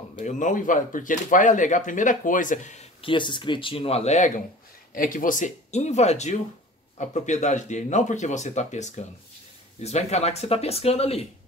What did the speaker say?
Eu não invadi, porque ele vai alegar, a primeira coisa que esses cretinos alegam é que você invadiu a propriedade dele, não porque você está pescando. Eles vão encanar que você está pescando ali.